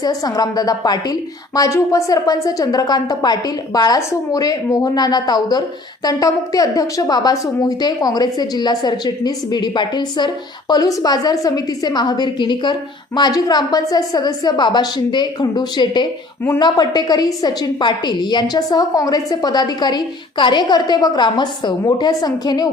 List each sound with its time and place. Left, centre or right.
0.0 s a woman's voice: left
21.3 s a woman's voice: left